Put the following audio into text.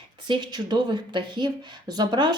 Цих чудових птахів зображено.